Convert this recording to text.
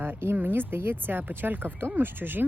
І мені здається, печалька в тому, що жінка.